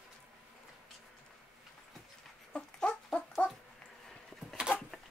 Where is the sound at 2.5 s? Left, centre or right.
Centre.